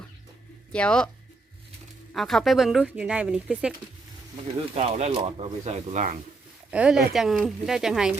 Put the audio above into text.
เดี๋ยว เอาเขาไปเบิ่งดูอยู่ในบัดนี้พี่เซ็ก มันก็คือเก่าและหลอดเอาไปใส่ตัวล่าง เออแล้วจังให้